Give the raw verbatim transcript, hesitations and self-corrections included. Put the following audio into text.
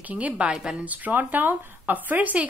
लिखेंगे by balance brought down और फिर से।